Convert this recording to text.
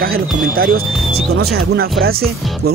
Caja de los comentarios si conoces alguna frase o